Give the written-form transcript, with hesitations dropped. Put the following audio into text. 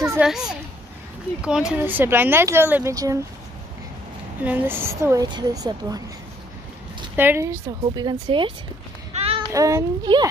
This is us going to the zipline. There's little Imogen. And then this is the way to the zipline. There it is. I hope you can see it. And yeah.